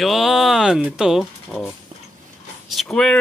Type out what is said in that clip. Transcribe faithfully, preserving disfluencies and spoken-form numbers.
Yun, ito. Oh. Square.